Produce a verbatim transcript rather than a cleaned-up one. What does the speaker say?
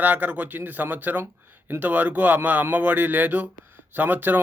ఆఖరికి వచ్చింది సంవత్సరం, ఇంతవరకు అమ్మ అమ్మఒడి లేదు. సంవత్సరం.